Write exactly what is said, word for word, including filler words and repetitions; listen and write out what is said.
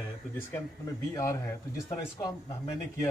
है तो जिसके अंत में बी आर है, तो जिस तरह इसको हम मैंने किया।